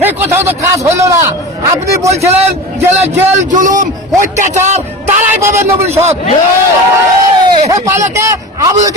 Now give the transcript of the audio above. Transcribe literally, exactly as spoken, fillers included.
এই কোথাও তো কাজ হলো না। আপনি বলছিলেন জেলে জেল জুলুম অত্যাচার তারাই পাবেন নবীন সৎ। পালকে।